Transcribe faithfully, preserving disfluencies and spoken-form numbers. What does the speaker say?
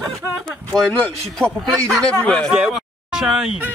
Boy, look, she's proper bleeding everywhere. Yeah. Chain.